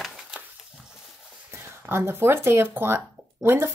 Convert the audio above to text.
On the fourth day of when the